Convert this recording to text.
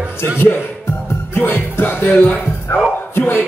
Yeah, you ain't got that life. You ain't.